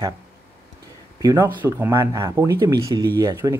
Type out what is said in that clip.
ครับ ผิวนอกสุดของมันพวกนี้จะมี cilia ช่วยใน